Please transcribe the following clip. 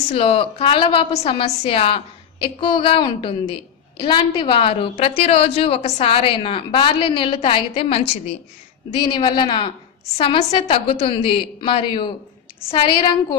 లో కాళ్ళవాపు సమస్య ఎక్కువగా ఉంటుంది. ఇలాంటి వారు ప్రతిరోజు ఒకసారైనా బార్లీ నీళ్లు తాగితే మంచిది. దీని వలన సమస్య తగ్గుతుంది మరియు శరీరం.